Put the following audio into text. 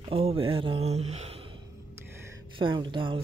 Over at Family Dollar.